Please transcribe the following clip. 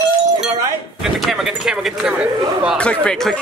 You all right? Get the camera, get the camera, get the camera. Clickbait, click.